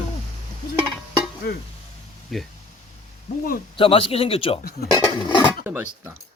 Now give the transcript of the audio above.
보세요. 예. 뭔가 자, 맛있게 생겼죠? 맛있다.